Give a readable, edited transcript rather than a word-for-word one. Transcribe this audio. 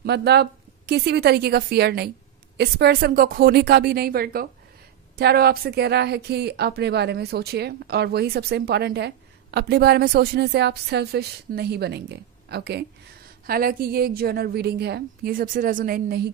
मतलब किसी भी तरीके का फियर नहीं, इस पर्सन को खोने का भी नहीं। वर्गो, टैरो आपसे कह रहा है कि अपने बारे में सोचिए और वही सबसे इंपॉर्टेंट है। अपने बारे में सोचने से आप सेल्फिश नहीं बनेंगे। ओके, हालांकि ये एक जनरल रीडिंग है, ये सबसे रेजोनेट नहीं।